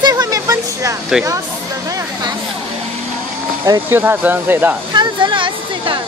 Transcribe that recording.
最后面奔驰啊，对。要死的，那要烦死。哎，就他责任最大。他的责任还是最大。